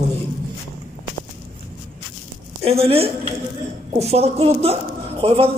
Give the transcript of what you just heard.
En óile kuffar ókkol de hoi fare